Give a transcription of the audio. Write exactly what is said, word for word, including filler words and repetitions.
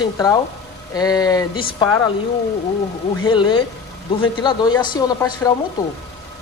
Central é, dispara ali o, o, o relé do ventilador e aciona para esfriar o motor.